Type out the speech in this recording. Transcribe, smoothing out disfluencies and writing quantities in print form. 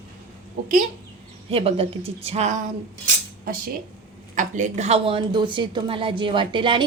Okay, हे बघा किती छान असे आपले घावन, डोसे तुम्हाला जे वाटेल. आणि.